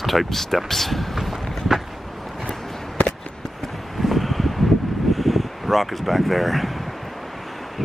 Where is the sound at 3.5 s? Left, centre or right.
Centre.